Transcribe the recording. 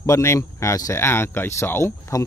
Bên em sẽ gửi sổ thông.